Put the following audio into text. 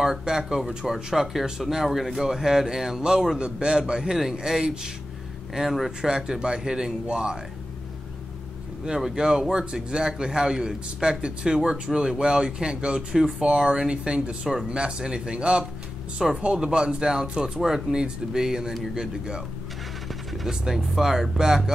Back over to our truck here. So now we're going to go ahead and lower the bed by hitting H and retract it by hitting Y. There we go. Works exactly how you expect it to. Works really well. You can't go too far or anything to sort of mess anything up. Just sort of hold the buttons down until it's where it needs to be, and then you're good to go. Let's get this thing fired back